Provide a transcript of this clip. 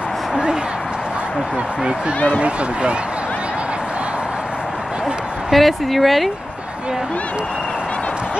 Okay, so the kid gotta wait for the go. Genesis, you ready? Yeah.